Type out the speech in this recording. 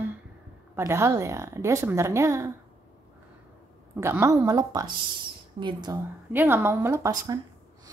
Padahal ya dia sebenarnya nggak mau melepas gitu. Dia nggak mau melepas kan.